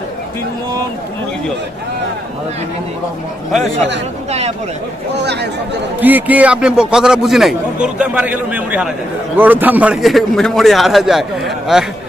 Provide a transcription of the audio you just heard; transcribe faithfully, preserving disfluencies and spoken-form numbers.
তিন মণ পনেরো কেজি হবে। কি কি আপনি ব- কথাটা বুঝি নাই। গরুর দাম বাড়ে গেলে মেমোরি হারা যায়। গরুর দাম বাড়ে গিয়ে মেমোরি হারা যায়। আহ,